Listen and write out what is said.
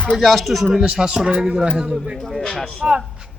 KG 800 নিলে 700 টাকা KG রাখা যাবে। 700।